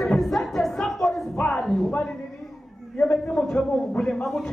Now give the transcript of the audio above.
Represented somebody's value. Hobane ne di emetse motho e mong, boleng ba motho.